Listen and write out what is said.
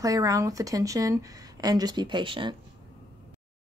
Play around with the tension and just be patient.